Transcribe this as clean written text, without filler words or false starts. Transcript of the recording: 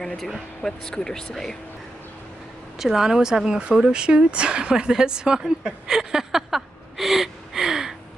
Gonna do with the scooters today. Jelano was having a photo shoot with this one.